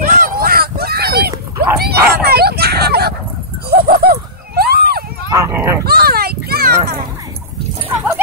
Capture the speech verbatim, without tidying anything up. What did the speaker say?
Oh my God! Oh my God!